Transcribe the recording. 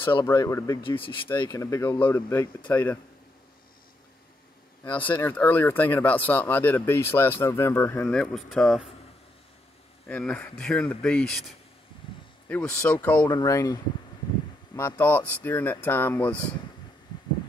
Celebrate with a big juicy steak and a big old loaded baked potato. And I was sitting here earlier thinking about something. I did a beast last November and it was tough. And during the beast, it was so cold and rainy. My thoughts during that time was,